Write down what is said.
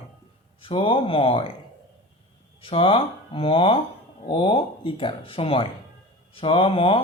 সময়, স ম ও ইকার সময়, স ম।